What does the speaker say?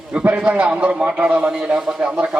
విపరీతంగా అందరూ మాట్లాడాలని, లేకపోతే అందరు.